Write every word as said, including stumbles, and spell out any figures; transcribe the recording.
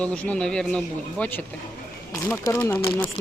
Должно, наверное, бути. Бачите? З макаронами у нас.